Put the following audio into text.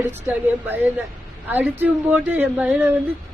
அடிச்சிட்டாங்க என் பையனை. அடிச்சும் போட்டு என் பையனை வந்து.